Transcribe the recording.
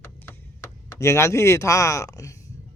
อย่างนั้นพี่ถ้า